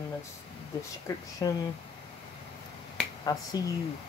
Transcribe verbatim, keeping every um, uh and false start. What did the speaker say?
In the description. I'll see you.